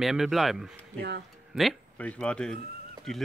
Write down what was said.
Memel bleiben. Ja. Nee? Weil ich warte die